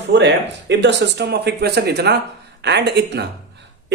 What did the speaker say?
4 है, if the system of equation इतना and इतना।